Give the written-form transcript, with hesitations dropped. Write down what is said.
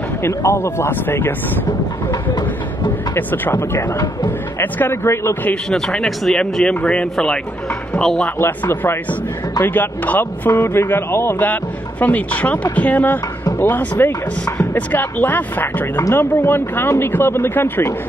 In all of Las Vegas, it's the Tropicana. It's got a great location. It's right next to the MGM Grand for like a lot less of the price. We've got pub food. We've got all of that from the Tropicana Las Vegas. It's got Laugh Factory, the #1 comedy club in the country.